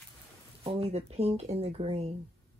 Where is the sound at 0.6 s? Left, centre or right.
Right.